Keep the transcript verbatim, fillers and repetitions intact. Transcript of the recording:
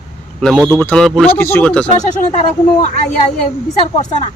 মানে মধুপুর থানার পুলিশ কিছু করতেছে না। প্রশাসনে তারা কোনো আ- ইয়া- ইয়ে বিচার করছে না।